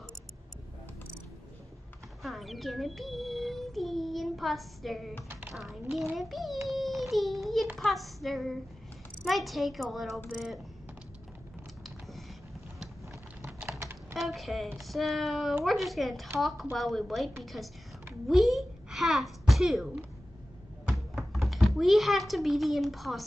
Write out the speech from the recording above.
I'm gonna be the imposter. I'm gonna be the imposter. Might take a little bit. Okay, so we're just gonna talk while we wait because we have to be the imposter.